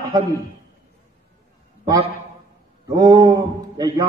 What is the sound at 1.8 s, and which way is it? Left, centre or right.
A man's voice, centre.